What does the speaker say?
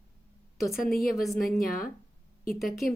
То це не є визнання, і таким.